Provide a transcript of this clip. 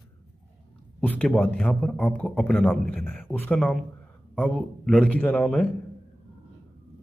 उसके बाद यहाँ पर आपको अपना नाम लिखना है। उसका नाम, अब लड़की का नाम है।